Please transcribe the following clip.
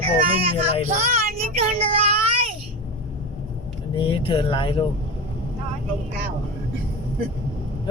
โหไม่มีอะไรเลย พ่อนี่คืออะไร อันนี้ turn right ลูก ร่มเกล้า.